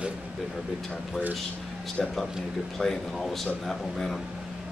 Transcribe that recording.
Our big time players stepped up, made a good play, and then all of a sudden that momentum